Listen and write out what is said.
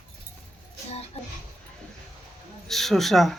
শসা।